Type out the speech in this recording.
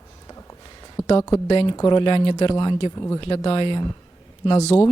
Так от. Отак от День короля Нідерландів виглядає назовні.